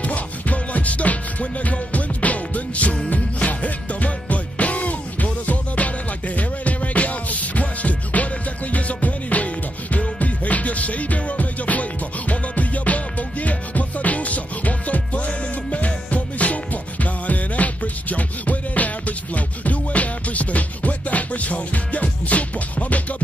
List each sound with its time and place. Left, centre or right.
0.0 s music: left